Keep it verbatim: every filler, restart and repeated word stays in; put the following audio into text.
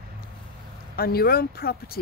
On your own property.